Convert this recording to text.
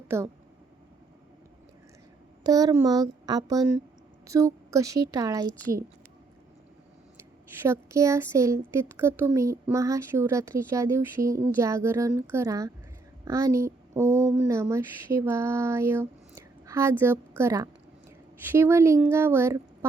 तर मग आपण चूक कशी टाळायची? शक्य असेल तितकं तुम्ही महाशिवरात्रीच्या दिवशी जागरण करा आणि ओम नमः शिवाय हा जप करा. शिवलिंगावर.